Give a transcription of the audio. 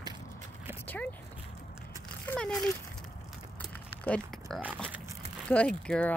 Let's turn. Come on, Ellie. Good girl. Good girl.